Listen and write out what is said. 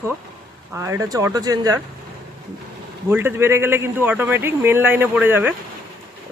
আর এটা হচ্ছে auto changer, voltage বেড়ে গেলে কিন্তু অটোমেটিক মেন লাইনে পড়ে যাবে।